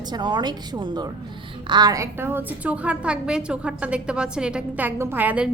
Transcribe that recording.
অনেক সুন্দর। আর একটা হচ্ছে চোখার থাকবে, চোখারটা দেখতে পাচ্ছেন, এটা কিন্তু একদম ভাইয়াদের।